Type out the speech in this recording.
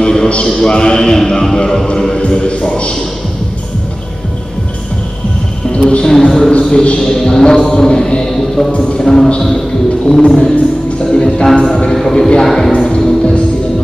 Dei grossi guai andando a erodere le rive dei fossi. L'introduzione in natura di specie alloctone è purtroppo un fenomeno sempre più comune, che sta diventando una vera e propria piaga in molti contesti del